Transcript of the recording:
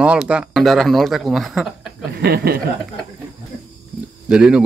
Nol tak darah nol teh kumaha? Jadi nu.